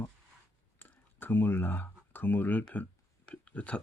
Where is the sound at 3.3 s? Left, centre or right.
Centre.